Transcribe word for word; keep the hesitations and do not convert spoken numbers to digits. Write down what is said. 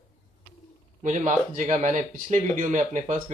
मुझे माफ़ कीजिएगा, मैंने पिछले वीडियो में अपने फर्स्ट।